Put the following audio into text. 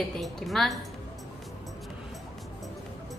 れていきます。